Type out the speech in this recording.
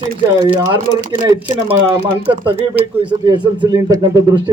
600ಕ್ಕಿಂತ ಹೆಚ್ಚಿನ ಅಂಕ ತೆಗೆಯಬೇಕು ಈ ಸತಿ SSLC ಅಂತಕ್ಕಂಥ ದೃಷ್ಟಿ.